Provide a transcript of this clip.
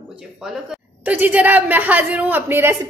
मुझे फॉलो कर। तो जी जनाब, मैं हाजिर हूँ अपनी रेसिपी।